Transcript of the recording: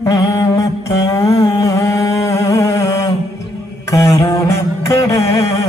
നിഅമത്തല്ലേ കരുണക്കട.